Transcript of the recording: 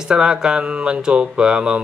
Mister akan mencoba.